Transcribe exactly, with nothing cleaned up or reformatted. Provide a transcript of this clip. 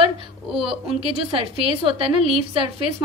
उनके जो सरफेस होता है ना, लीफ सरफेस।